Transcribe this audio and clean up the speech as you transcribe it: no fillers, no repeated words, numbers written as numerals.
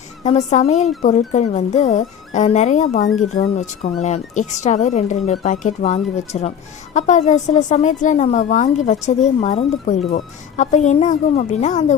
நம்ம சமையல் பொருட்கள் வந்து நிறையா வாங்கிடுறோம்னு வச்சுக்கோங்களேன். எக்ஸ்ட்ராவே ரெண்டு ரெண்டு பாக்கெட் வாங்கி வச்சிடறோம். அப்போ அதை சில சமயத்தில் நம்ம வாங்கி வச்சதே மறந்து போயிடுவோம். அப்போ என்ன ஆகும் அப்படின்னா, அந்த